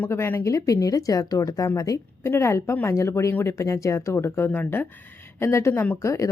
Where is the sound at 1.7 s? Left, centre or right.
Left.